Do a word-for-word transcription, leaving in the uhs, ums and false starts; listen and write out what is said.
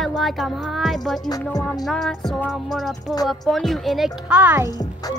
Like I'm high, but you know I'm not, so I'm gonna pull up on you in a kite.